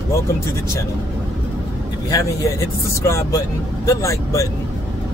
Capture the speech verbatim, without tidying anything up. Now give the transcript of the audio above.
Welcome to the channel. If you haven't yet, hit the subscribe button, the like button.